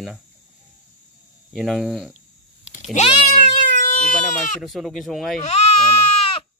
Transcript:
Na. Yun ang ideya namin. Iba naman, sinusunog yung sungay. Ayan, oh.